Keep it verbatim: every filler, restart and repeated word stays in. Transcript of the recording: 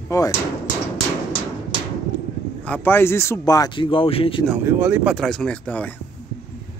Olha. Rapaz, isso bate igual gente não, viu? Olha aí pra trás como é que tá, olha.